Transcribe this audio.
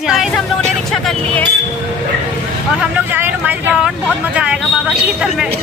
Guys हम लोगों ने रिक्शा कर ली है और हम लोग जा रहे हैं नुमाइश ग्राउंड। बहुत मजा आएगा बाबा की कीर्तन में।